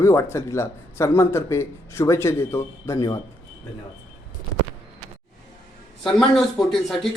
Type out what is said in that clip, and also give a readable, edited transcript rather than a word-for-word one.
वाटचालीला सन्मानतर्फे शुभेच्छा देतो. धन्यवाद. धन्यवाद. सन्मान न्यूज 14साठी.